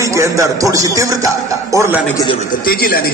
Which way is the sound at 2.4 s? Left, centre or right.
Left.